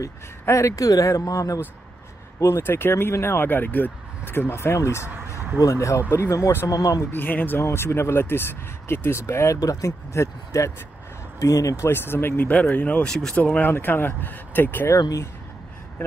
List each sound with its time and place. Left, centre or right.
0.0 s speech: left
2.4 s speech: left
6.7 s speech: left
7.1 s speech: left
9.6 s speech: left
11.9 s speech: left
13.1 s speech: centre
13.4 s speech: left
15.0 s speech: left